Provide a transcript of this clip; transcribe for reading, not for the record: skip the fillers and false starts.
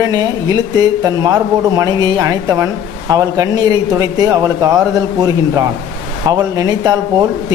உடனே இழுத்து தன் மார்போடு மனைவியை அணைத்தவன் அவள் கண்ணீரை துடைத்து அவளுக்கு ஆறுதல் கூறுகின்றான். அவள் நினைத்தால் போல்.